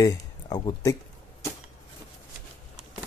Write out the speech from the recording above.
Acoustic.